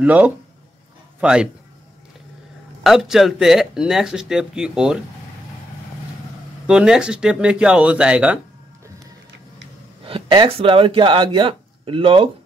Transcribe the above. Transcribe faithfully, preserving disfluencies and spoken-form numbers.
Log five. अब चलते हैं नेक्स्ट स्टेप की ओर। तो नेक्स्ट स्टेप में क्या हो जाएगा, x बराबर क्या आ गया, log।